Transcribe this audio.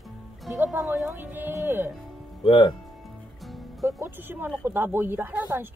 비겁한 건 형이지. 왜? 그 고추 심어놓고 나 뭐 일 하나도 안 시켜.